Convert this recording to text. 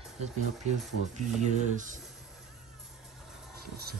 Has been up here for a few years. It's